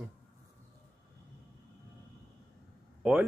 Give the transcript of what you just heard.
Olha.